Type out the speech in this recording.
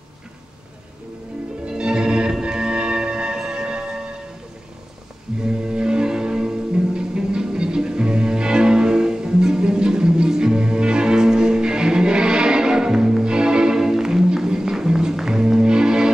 (no speech)